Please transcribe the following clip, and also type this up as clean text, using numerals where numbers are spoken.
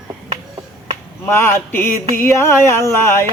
মাটি দিয়া আল্লাহ।